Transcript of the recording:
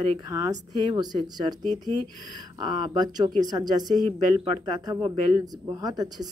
घास थे, उसे चरती थी। बच्चों के साथ जैसे ही बेल पड़ता था वो बेल बहुत अच्छे से।